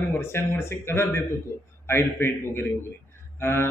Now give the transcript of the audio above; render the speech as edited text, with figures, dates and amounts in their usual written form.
वर्षानुवर्षे कलर देत होतो, ऑइल पेंट वगैरे वगैरे.